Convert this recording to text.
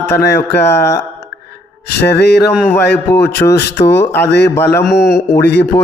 తన యొక్క శరీరం వైపు చూస్తూ అది బలము ఉడిగిపోయి.